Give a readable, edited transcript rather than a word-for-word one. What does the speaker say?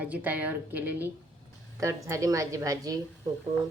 भाजी तव्यावर केलेली. तर झाली माझी भाजी उकळून.